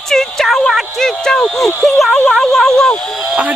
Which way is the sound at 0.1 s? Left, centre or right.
Centre.